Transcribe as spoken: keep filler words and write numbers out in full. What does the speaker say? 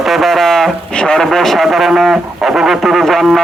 দ্বারা সর্বসাধারণের অবগতির জন্য।